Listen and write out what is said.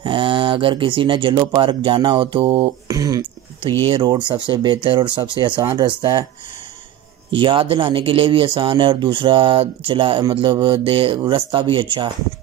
अगर किसी ने जल्लो पार्क जाना हो तो ये रोड सबसे बेहतर और सबसे आसान रास्ता है। याद दिलाने के लिए भी आसान है और दूसरा चला मतलब रास्ता भी अच्छा।